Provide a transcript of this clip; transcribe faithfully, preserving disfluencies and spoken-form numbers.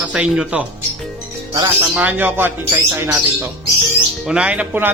Sa inyo to. Tara, samahan nyo ako at isa-isahin natin to. Unahin na po natin.